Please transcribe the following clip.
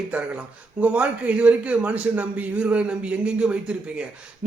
வைத்தார்களாம். உங்க வாழ்க்கை இது வரைக்கும் மனுஷன் நம்பி இவர்களை நம்பி எங்கெங்கோ வைத்திருப்பீங்க.